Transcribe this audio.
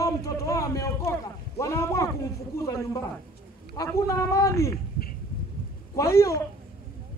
Mtoto wao ameokoka, wanaamua kumfukuza nyumbani. Hakuna amani. Kwa hiyo.